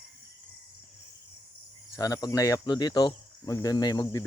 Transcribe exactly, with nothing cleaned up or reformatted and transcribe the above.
Sana pag nai-upload ito, mag may magbibigay.